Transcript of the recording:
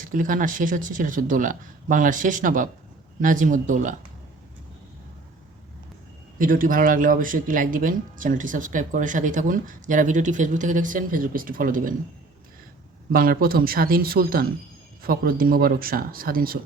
কুলি খান। আর শেষ হচ্ছে সিরাজউদ্দৌলা। বাংলার শেষ নবাব নাজিমুদ্দৌলা। ভিডিওটি ভালো লাগলে অবশ্যই একটি লাইক দিবেন, চ্যানেলটি সাবস্ক্রাইব করে সাথেই থাকুন। যারা ভিডিওটি ফেসবুক থেকে দেখছেন, ফেসবুক পেজটি ফলো দিবেন। বাংলার প্রথম স্বাধীন সুলতান ফখরুদ্দিন মোবারক শাহ স্বাধীন।